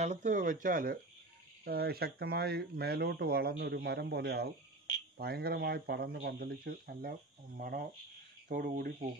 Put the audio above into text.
നിലത്ത് വെച്ചാൽ ശക്തമായി മേലോട്ട് വളർന്നൊരു മരം പോലെ ആവും. ഭയങ്കരമായി പടർന്ന് പന്തലിച്ച് നല്ല മണത്തോടു കൂടി പൂക്കും.